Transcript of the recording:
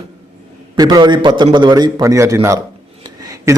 பிப்ரவரி 19 வரை பணியாற்றினார்.